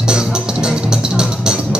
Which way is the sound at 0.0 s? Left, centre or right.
Centre.